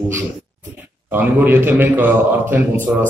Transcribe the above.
բուժում։ Քանի որ եթե մենք արդեն ոնց որ